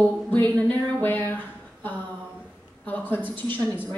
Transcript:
We're in an era where our constitution is